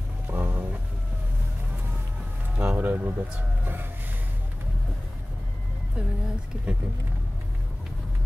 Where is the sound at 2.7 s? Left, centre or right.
Right.